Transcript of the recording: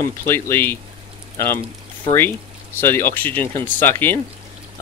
Completely free, so the oxygen can suck in.